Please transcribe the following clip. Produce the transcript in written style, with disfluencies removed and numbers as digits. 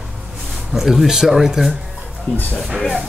Isn't he set right there? He's set there.